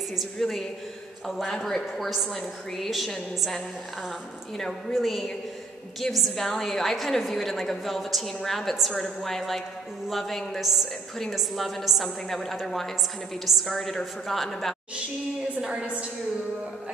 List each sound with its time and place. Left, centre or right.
0.1 s a woman's voice: centre
4.9 s a woman's voice: centre
15.6 s a woman's voice: centre